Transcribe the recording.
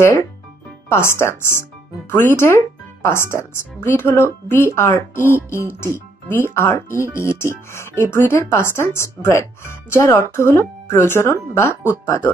এর past tense, ব্রিডের past tense. Breed হলো BREED, BREED। এই ব্রিডের past tense bread, যার অর্থ হলো প্রজনন বা উৎপাদন।